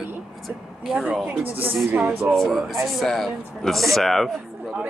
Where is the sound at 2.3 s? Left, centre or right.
Centre.